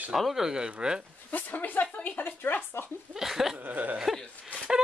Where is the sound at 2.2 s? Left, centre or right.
Left.